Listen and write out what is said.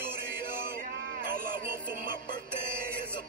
Studio. All I want for my birthday is a